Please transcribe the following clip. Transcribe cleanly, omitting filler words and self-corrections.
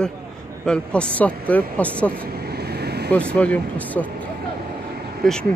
Bəli, Passatdır. Passat, Volkswagen Passatdır. 5000.